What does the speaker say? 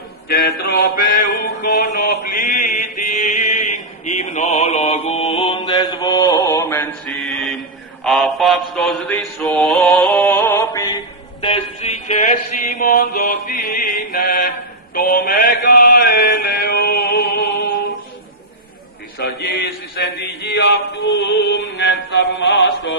και τροπαιούχον οπλίτη, υμνολογούντες βόμεν σοι, απαύστως δυσόπη, ταις ψυχαις ημών δοθήναι το μέγα έλεος. Τοις Αγίοις τοις εν τη γη αυτού εθαυμάστως.